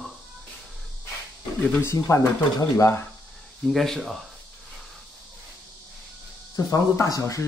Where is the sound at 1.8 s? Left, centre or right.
Left.